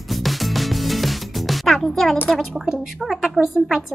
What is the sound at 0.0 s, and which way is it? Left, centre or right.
Music, centre.